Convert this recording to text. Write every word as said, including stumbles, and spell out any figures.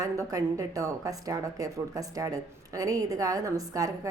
ഇതൊക്കെ ഉണ്ട് കേട്ടോ, കസ്റ്റാർഡൊക്കെ, ഫ്രൂട്ട് കസ്റ്റാർഡ്. അങ്ങനെ ഈദ്ഗാഹ് നമസ്കാരമൊക്കെ.